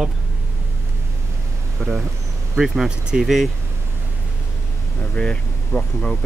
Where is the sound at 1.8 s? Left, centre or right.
Centre.